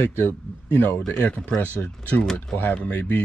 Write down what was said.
Take the, you know, the air compressor to it or however it may be.